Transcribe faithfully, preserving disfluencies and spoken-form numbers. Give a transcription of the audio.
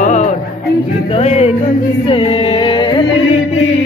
হৃদয়ে।